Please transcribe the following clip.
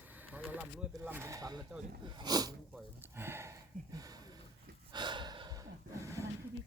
เพราะเราร่ำรวยเป็นล่ำเป็นสันแล้วเจ้ายังทุกข์อยู่ข่อยนะ มันคือมี